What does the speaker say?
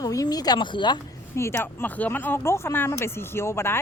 บ่มี มีแต่มะเขือ นี่เจ้า มะเขือมันออกดกขนาด มันเป๋นสีเขียวบ่ดา